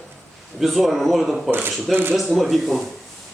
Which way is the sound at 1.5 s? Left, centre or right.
Right.